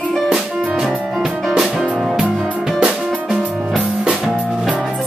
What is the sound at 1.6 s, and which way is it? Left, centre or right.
Music, centre.